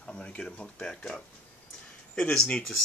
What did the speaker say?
I'm going to get them hooked back up. It is neat to